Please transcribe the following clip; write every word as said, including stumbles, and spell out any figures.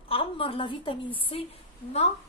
عمر la vitamine C ما.